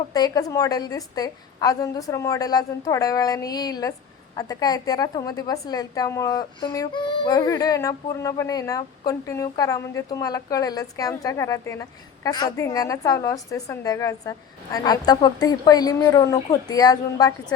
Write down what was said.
फक्त एकच मॉडेल दिसते, अजून दुसरं मॉडेल अजून थोड्या वेळाने येईलच. आता काय ते रथामध्ये बसलेल, त्यामुळं तुम्ही व्हिडिओ आहे ना पूर्णपणे आहे ना कंटिन्यू करा, म्हणजे तुम्हाला कळेलच की आमच्या घरात आहे ना कसा धिंगाणा चालू असतोय संध्याकाळचा. आणि आता फक्त ही पहिली मिरवणूक होती, अजून बाकीचं.